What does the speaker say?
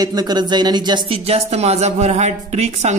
प्रयत्न करत जाईन आणि जास्तीत जास्त माझा भर हा ट्रिक सांग.